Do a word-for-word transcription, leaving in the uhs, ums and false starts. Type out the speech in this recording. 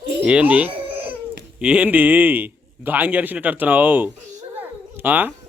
ఏంది ఏంది గాంగి అరిచినట్టు అడుతున్నావు? ఆ?